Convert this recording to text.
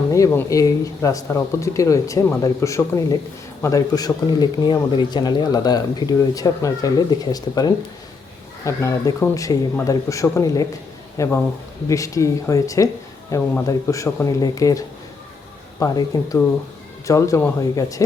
এবং এই রাস্তার অপোজিটে রয়েছে মাদারীপুর শকুনি লেক। মাদারীপুর শকুনি লেক নিয়ে আমাদের এই চ্যানেলে আলাদা ভিডিও রয়েছে, আপনারা চাইলে দেখে আসতে পারেন। আপনারা দেখুন সেই মাদারীপুর শকুনি লেক, এবং বৃষ্টি হয়েছে এবং মাদারীপুর শকুনি লেকের পাড়ে কিন্তু জল জমা হয়ে গেছে।